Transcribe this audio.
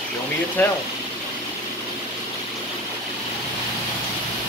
Show me a tell.